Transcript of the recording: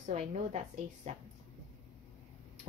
So I know that's a seventh.